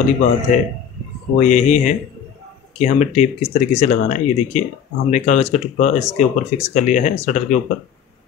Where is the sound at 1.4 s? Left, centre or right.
Left.